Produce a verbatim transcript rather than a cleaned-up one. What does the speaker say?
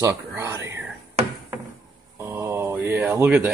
Sucker out of here. Oh yeah, look at that.